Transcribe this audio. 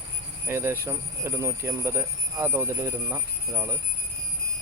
ഏകദേശം ഒരു 180 ആ തോതിൽ വരുന്ന ഒരാൾ.